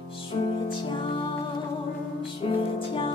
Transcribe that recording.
雪橇，雪橇。